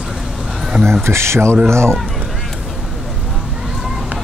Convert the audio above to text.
I'm gonna have to shout it out.